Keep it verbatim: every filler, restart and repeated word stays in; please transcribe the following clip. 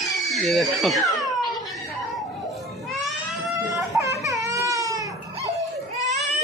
ये देखो।